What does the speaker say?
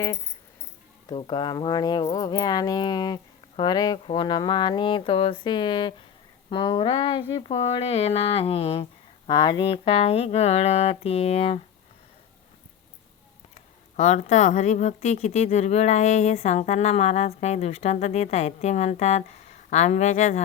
तुका म्हणे उभ्याने खरे खून मानितोसे, मौराशी फळे नाही आली काही गळती. अर्थ, हरिभक्ती किती दुर्मिळ आहे हे सांगताना महाराज काही दृष्टांत देत आहेत. ते म्हणतात, आंब्याच्या.